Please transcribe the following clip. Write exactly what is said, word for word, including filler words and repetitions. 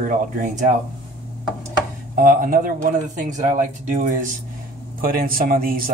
It all drains out. Uh, another one of the things that I like to do is put in some of these.